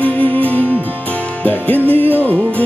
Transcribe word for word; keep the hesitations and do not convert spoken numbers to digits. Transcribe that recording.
Back in the old